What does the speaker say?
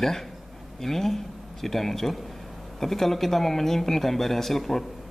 Ini sudah muncul. Tapi kalau kita mau menyimpan gambar hasil